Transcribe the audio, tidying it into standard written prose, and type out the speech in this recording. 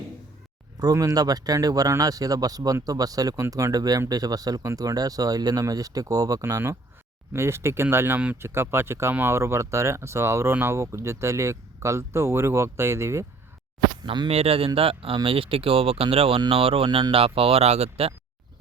ರೂಮಿಂದ bus ಸ್ಟ್ಯಾಂಡಿಗೆ ಬರೋಣ, ಸೀದಾ bus ಬಂತು. ಬಸ್ಸಲ್ಲಿ ಕುಂತ್ಕೊಂಡೆ, BMTC ಬಸ್ಸಲ್ಲಿ ಕುಂತ್ಕೊಂಡೆ. ಸೊ ಇಲ್ಲಿಂದ ಮೆಜೆಸ್ಟಿಕ್ ಹೋಗ್ಬೇಕು ನಾನು. ಮೆಜೆಸ್ಟಿಕ್ಕಿಂದ ಅಲ್ಲಿ ನಮ್ಮ ಚಿಕ್ಕಪ್ಪ ಚಿಕ್ಕಮ್ಮ ಅವರು ಬರ್ತಾರೆ. ಸೊ ಅವರು ನಾವು ಜೊತೆಯಲ್ಲಿ ಕಲಿತು ಊರಿಗೆ ಹೋಗ್ತಾ ಇದ್ದೀವಿ. ನಮ್ಮ ಏರಿಯಾದಿಂದ ಮೆಜೆಸ್ಟಿಕ್ಕಿಗೆ ಹೋಗ್ಬೇಕಂದ್ರೆ 1 hour, 1.5 hour ಆಗುತ್ತೆ.